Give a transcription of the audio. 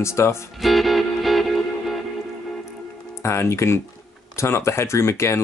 And stuff. And you can turn up the headroom again.